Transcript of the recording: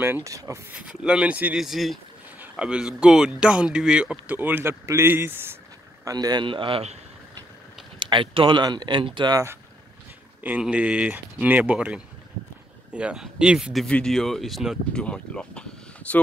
Of Lamin CDC, I will go down the way up to all that place, and then I turn and enter in the neighboring. Yeah, if the video is not too much long. So.